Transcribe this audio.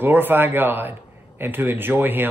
Glorify God and to enjoy Him.